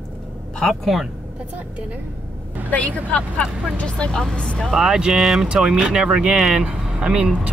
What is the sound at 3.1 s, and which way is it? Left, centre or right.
Speech, left.